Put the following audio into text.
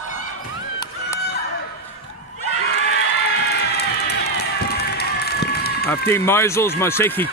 Αυτή η Μάιζελς μας έχει.